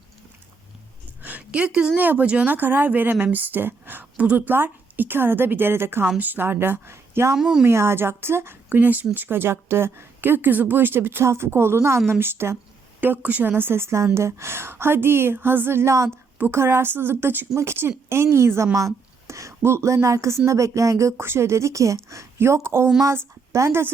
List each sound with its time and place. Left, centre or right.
1.2 s a sound: centre
2.0 s speech: right
7.3 s speech: centre
7.6 s a woman's voice: right